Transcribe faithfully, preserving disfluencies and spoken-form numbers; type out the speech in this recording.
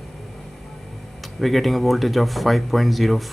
We're getting a voltage of five point zero.